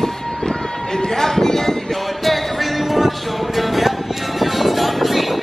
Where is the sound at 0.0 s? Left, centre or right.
Left.